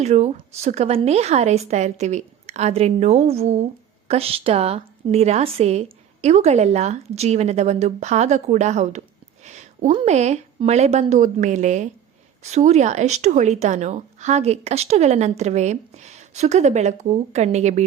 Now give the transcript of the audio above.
ಎಲ್ಲರೂ ಸುಖವನ್ನೇ ಹಾರೈಸ್ತಾ ಇರ್ತೀವಿ, ಆದರೆ ನೋವು, ಕಷ್ಟ, ನಿರಾಸೆ ಇವುಗಳೆಲ್ಲ ಜೀವನದ ಒಂದು ಭಾಗ ಕೂಡ ಹೌದು. ಒಮ್ಮೆ ಮಳೆ ಬಂದು ಹೋದ್ಮೇಲೆ ಸೂರ್ಯ ಎಷ್ಟು ಹೊಳಿತಾನೋ ಹಾಗೆ ಕಷ್ಟಗಳ ನಂತರವೇ ಸುಖದ ಬೆಳಕು ಕಣ್ಣಿಗೆ.